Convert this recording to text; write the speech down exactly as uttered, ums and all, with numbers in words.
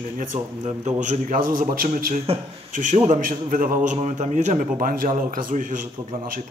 Nieco dołożyli gazu. Zobaczymy, czy, czy się uda. Mi się wydawało, że momentami jedziemy po bandzie, ale okazuje się, że to dla naszej